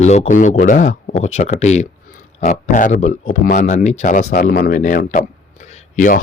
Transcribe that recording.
లోకంలో కూడా ఒక చక్కటి పారబుల్ ఉపమానాన్ని చాలాసార్లు మనం వినే ఉంటాం.